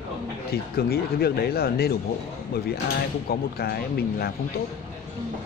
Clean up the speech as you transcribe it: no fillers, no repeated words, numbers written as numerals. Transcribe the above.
Thì Cường nghĩ cái việc đấy là nên ủng hộ, bởi vì ai cũng có một cái mình làm không tốt.